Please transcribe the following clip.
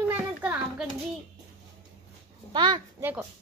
मेहनत खराब कर दी। पापा देखो।